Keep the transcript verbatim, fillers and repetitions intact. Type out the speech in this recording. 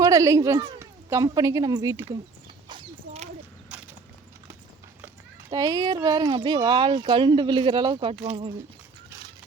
கூட இல்லைங்க ஃப்ரெண்ட்ஸ், கம்பெனிக்கு நம்ம வீட்டுக்கும். டயர் பாருங்க, அப்படியே வால் கழுண்டு விழுகிற அளவுக்கு காட்டுவாங்க.